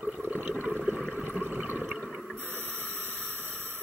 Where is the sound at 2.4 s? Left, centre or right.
Right.